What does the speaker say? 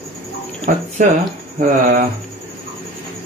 আচ্ছা।